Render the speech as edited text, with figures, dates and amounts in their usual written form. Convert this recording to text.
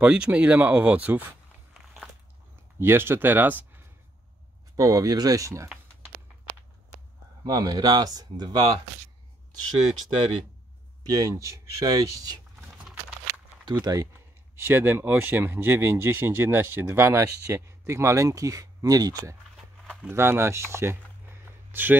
Policzmy, ile ma owoców jeszcze teraz w połowie września. Mamy raz, dwa, trzy, cztery, pięć, sześć. Tutaj 7, 8, 9, 10, 11, 12. Tych maleńkich nie liczę. 12, 13.